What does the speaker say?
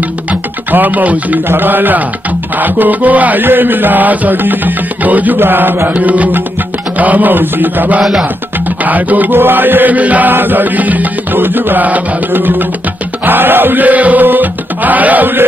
Ọmọ òṣì kàbálà, àkókò ayé mi lásọ̀gì, mojúbà bàbá mi o. Ọmọ òṣì kàbálà, àkókò ayé mi lásọ̀gì, mojúbà bàbá mi o. Ará ulé o, ará ulé.